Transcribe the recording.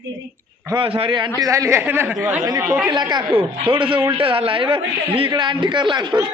हो, sorry, aunty झाली आहे ना आणि कोकिला काकू. थोडस उलट झालं आहे ना, मी इकडे आंटी कर लागलो.